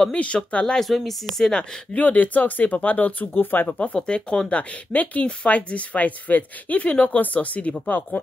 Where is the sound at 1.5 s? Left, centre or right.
Left.